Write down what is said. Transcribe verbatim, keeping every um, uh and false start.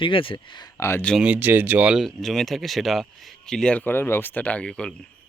ঠিক আছে? আর জমির যে জল জমে থাকে সেটা ক্লিয়ার করার ব্যবস্থাটা আগে করবেন।